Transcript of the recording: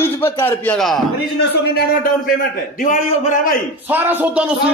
Fridge पे क्या रुपया का? Fridge 999 down payment है, दिवाली ऑफर है भाई। सारा सौदा 900।